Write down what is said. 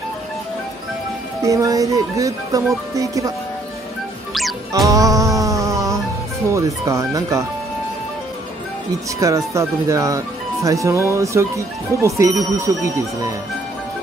手前でグッと持っていけば、あー、そうですか。なんか、1からスタートみたいな、最初の初期、ほぼセルフ初期位置ですね。